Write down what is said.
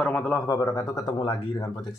Warahmatullahi wabarakatuh. Ketemu lagi dengan Project.